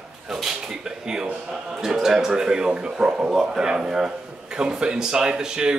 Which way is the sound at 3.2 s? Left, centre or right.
Centre.